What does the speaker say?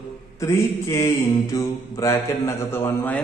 3k into ബ്രാക്കറ്റിനകത്ത് 1.